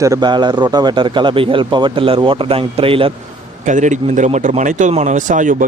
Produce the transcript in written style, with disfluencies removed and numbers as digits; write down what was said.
Baler, rotavator, கலப்பைகள், power tiller, water tank, trailer, கதிரடி மிந்திரம் மற்றும் அனைத்து விதமான விவசாய.